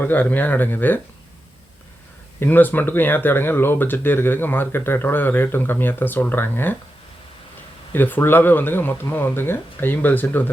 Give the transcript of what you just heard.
அருமையான இடங்க இது. இன்வெஸ்ட்மெண்ட்டுக்கும் ஏற்ற இடங்க. லோ பட்ஜெட்டே இருக்குதுங்க. மார்க்கெட் ரேட்டோட ரேட்டும் கம்மியாக தான் சொல்கிறாங்க. இது ஃபுல்லாகவே வந்துங்க மொத்தமாக வந்துங்க 50 சென்ட் வந்து.